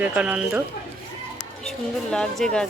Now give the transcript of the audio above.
বিবেকানন্দ, কি সুন্দর লাগছে গাছ।